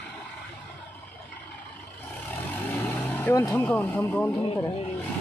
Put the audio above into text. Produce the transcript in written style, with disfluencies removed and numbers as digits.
ಒಂದ್ ಥಮ್ಕ, ಒಂದ್ ಥಮ್ಕ, ಒಂದ್ ಥಮ್ಕರ.